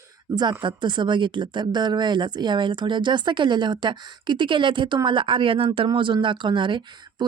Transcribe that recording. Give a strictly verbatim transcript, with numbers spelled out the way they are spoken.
जातात तसं बघितलं तर दरवेळेलाच. यावेळेला थोड्या जास्त केलेल्या होत्या. किती केल्यात हे तुम्हाला आर्यानंतर मोजून दाखवणार आहे.